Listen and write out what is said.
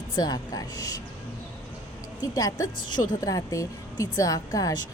तिचं आकाश. ती त्यातच शोधत राहते तिचं आकाश.